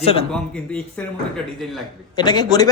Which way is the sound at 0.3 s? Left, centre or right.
Centre.